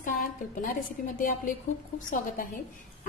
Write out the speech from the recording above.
नमस्कार, कल्पना रेसिपीमध्ये आपले खूप खूप स्वागत आहे.